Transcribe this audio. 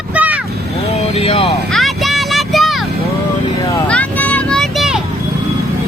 Morya. Mangalamurthy.